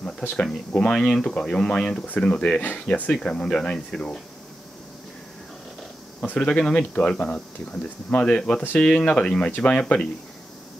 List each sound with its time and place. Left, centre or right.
0.4 s speech: centre
3.1 s speech: centre
6.2 s speech: centre